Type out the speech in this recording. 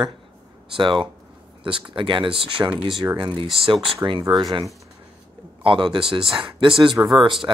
So this again is shown easier in the silkscreen version, although this is reversed.